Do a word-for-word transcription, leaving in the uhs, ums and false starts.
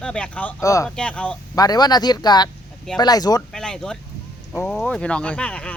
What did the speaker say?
เออแบกเขา เออ แก้เขา บาดในวันอาทิตย์ก็ไปไล่สด ไปไล่สด โอ้ยพี่น้องเอ้ย มากหา